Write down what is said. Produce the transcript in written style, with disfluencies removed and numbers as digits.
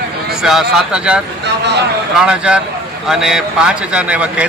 7,000, 3,000 અને 5,000ના એવા કેશ.